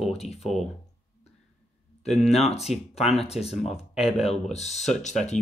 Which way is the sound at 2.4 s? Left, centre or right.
Left.